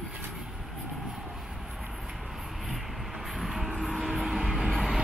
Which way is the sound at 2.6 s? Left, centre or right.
Centre.